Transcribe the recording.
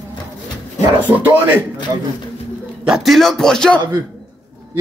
Yala sotoni. Y a-t-il un prochain? T'as vu?